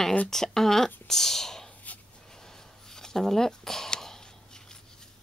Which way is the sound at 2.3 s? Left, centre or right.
Centre.